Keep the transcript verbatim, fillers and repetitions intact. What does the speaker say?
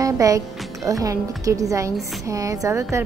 Back hand के designs हैं, ज़्यादातर।